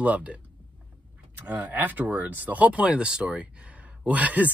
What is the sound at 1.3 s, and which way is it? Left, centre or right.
Speech, right.